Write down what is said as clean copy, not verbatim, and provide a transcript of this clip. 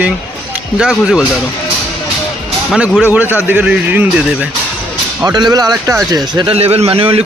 যা খুশি বলতে পারো, মানে ঘুরে ঘুরে চারদিকে রিডিং দিয়ে দেবে। অটো লেভেল আরেকটা আছে, সেটা লেভেল ম্যানুয়ালি।